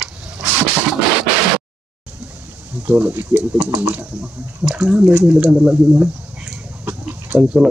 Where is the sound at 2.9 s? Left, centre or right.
Right.